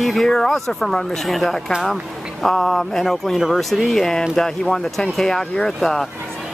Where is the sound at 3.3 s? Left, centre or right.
Centre.